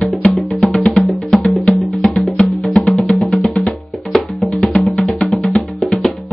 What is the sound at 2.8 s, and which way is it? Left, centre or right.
Music, left.